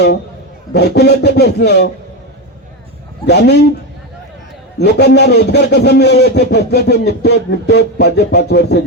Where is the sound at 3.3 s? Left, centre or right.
Left.